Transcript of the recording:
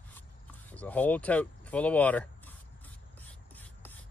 There's a whole tote full of water.